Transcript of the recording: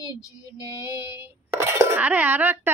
আরে আরো একটা।